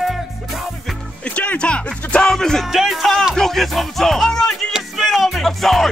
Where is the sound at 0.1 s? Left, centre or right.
Centre.